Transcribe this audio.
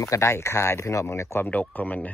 มันก็ได้ขายเด้อพี่น้อง เบิ่งในความดกของมันนะ